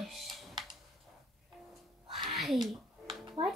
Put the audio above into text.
Why? Why?